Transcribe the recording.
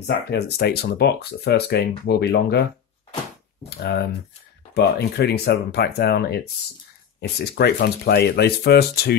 Exactly as it states on the box. The first game will be longer, but including setup and packdown, it's great fun to play. Those first two